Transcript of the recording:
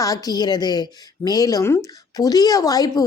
ஆக்குகிறது. மேலும் புதிய வாய்ப்பு.